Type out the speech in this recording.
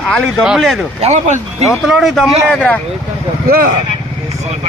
వాళ్ళకి దమ్ము లేదు. ఎలా పరిస్థితి? యువతలోడికి దమ్ము లేదురా. ఇగో.